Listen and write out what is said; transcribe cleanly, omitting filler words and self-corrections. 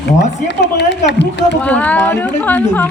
ขอเสียงปรบมือให้กับผู้เข้าประกวดหมายเลขหนึ่ง